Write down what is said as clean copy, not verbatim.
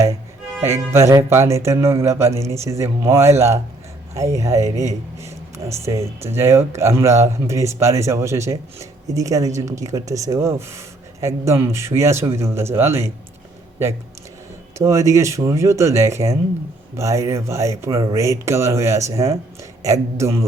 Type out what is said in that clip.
একবারে পানিতে নোংরা পানি, নিচে যে ময়লা, হাই হাই রে আস্তে। তো যাই হোক, আমরা ব্রিজ পার হয়েছি অবশেষে। এদিকে আরেকজন কি করতেছে, ও একদম শুয়া ছবি তুলতেছে, ভালোই। যাক, তো এদিকে সূর্য তো দেখেন ভাই রে ভাই, পুরো রেড কালার হয়ে আছে, হ্যাঁ একদম।